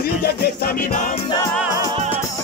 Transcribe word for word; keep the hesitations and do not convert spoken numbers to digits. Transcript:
Y aquí está mi banda.